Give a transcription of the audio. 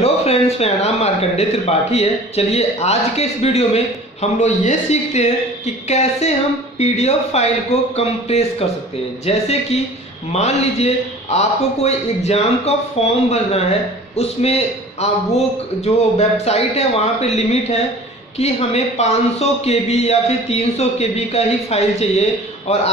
Hello friends, मेरा नाम मार्कंडेय त्रिपाठी है। चलिए आज के इस वीडियो में हम लोग ये सीखते हैं कि कैसे हम पीडीएफ फाइल को कंप्रेस कर सकते हैं। जैसे कि मान लीजिए आपको कोई एग्जाम का फॉर्म भरना है, उसमें आप वो जो वेबसाइट है वहाँ पे लिमिट है कि हमें 500 KB या फिर 300 KB का ही फाइल चाहिए और।